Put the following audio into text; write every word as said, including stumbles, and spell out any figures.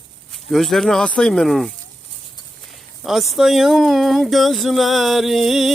Gözlerine hastayım ben onun. Hastayım gözleri.